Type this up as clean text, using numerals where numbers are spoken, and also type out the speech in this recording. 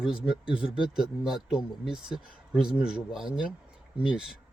І зробити на тому місці розмежування між.